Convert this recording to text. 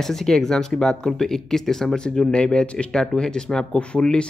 SSC के exams की बात करूँ तो 21 दिसंबर से जो नए बैच स्टार्ट हुए हैं, जिसमें आपको फुल्ली